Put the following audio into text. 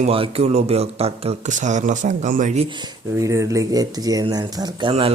ബാക്കിയുള്ള ഉപയോക്താക്കൾക്ക് സഹകരണ സംഘം വഴി വീടുകളിലേക്ക് എത്തിച്ചേരുന്നതാണ്. സർക്കാർ.